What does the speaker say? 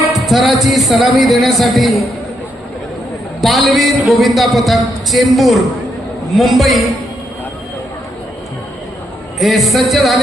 थराची सलामी देण्यासाठी बालवीर गोविंदा पथक, चेंबूर, मुंबई हे सज्ज झाले.